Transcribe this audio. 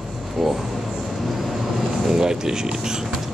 Ó, não vai ter jeito.